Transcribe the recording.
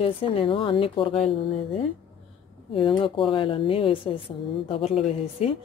చేసి నేను అన్ని కూరగాయలు అనేది ఈ విధంగా కూరగాయలు అన్నీ వేసేసాను, దబర్లో వేసేసి.